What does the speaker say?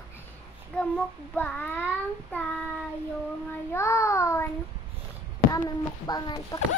Gamukbang tayo ngayon. Aming mukbangan.